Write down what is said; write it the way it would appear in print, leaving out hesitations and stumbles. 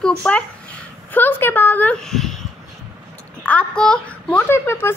ऊपर। फिर उसके बाद आपको मोटे पेपर।